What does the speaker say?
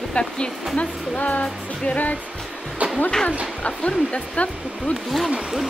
Вот так ездить на склад, собирать. Можно оформить доставку до дома, до